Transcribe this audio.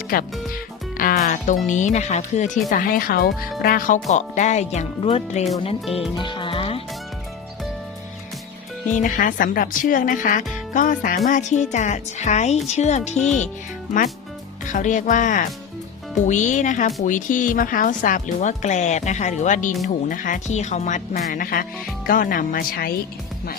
กับ ตรงนี้นะคะ เพื่อที่จะให้เขารากเขาเกาะได้อย่างรวดเร็วนั่นเองนะคะ นี่นะคะสำหรับเชือกนะคะ ก็สามารถที่จะใช้เชือกที่มัดเขาเรียกว่า ปุ๋ยนะคะ ปุ๋ยที่มะพร้าวสับหรือว่าแกลบนะคะ หรือว่าดินถุงนะคะ ที่เขามัดมานะคะ ก็นำมาใช้มา